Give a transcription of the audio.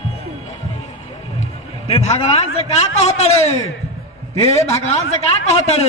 ते भगवान से का कहतड़े? ते भगवान से का कहतड़े?